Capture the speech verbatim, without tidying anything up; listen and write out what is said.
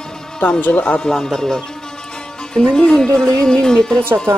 Damcılı adlandırılır. Ümumi hündürlüyü min metrə çatan.